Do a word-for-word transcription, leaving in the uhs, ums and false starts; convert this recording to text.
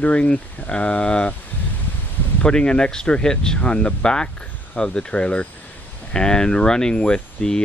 Uh, putting an extra hitch on the back of the trailer and running with the